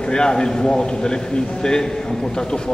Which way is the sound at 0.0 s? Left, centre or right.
Centre.